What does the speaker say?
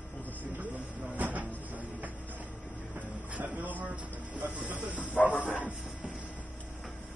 At Miller.